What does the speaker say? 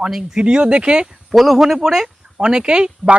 অনেক ভিডিও দেখে প্রলোভনে পড়ে অনেকেই।